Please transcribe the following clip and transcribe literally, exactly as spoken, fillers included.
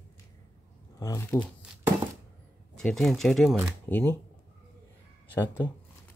Lampu. Jadi yang C O D mana? Ini satu.